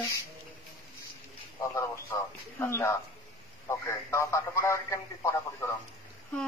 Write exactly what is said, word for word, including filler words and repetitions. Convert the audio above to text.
ପନ୍ଦର ବର୍ଷ। ଆଚ୍ଛା, ଓକେ। ତମେ ପାଠ ପଢା କେମିତି ପଢାପଢି କର? ହଁ।